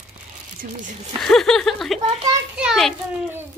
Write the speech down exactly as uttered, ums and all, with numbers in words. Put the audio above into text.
Patat lazım.